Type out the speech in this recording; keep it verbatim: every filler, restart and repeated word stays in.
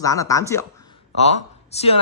Giá là tám triệu. Đó, siêng.